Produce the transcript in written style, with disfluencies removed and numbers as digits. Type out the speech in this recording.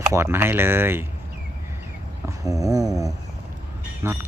ฟอร์ดมาให้เลย โอ้โห น็อต